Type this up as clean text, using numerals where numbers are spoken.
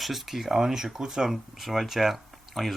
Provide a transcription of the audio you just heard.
Wszystkich, a oni się kłócą, słuchajcie, oni.